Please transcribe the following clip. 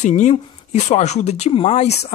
Sininho, isso ajuda demais.